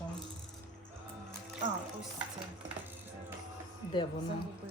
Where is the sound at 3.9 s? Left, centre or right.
Centre.